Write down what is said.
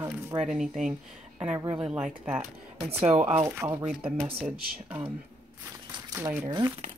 read anything, and I really like that. And so I'll read the message later.